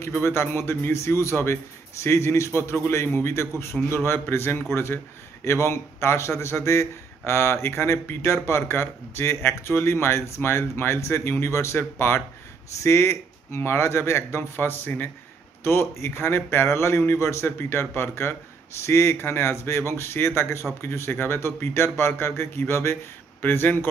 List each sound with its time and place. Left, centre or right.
0.2 s a man's voice: left